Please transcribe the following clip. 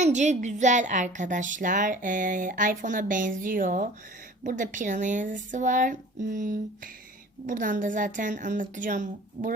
Bence güzel arkadaşlar. iPhone'a benziyor. Burada Pirana yazısı var. Buradan da zaten anlatacağım.